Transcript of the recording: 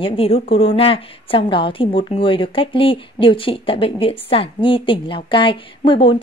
Nhiễm virus corona, trong đó thì một người được cách ly điều trị tại Bệnh viện Sản Nhi tỉnh Lào Cai, 14.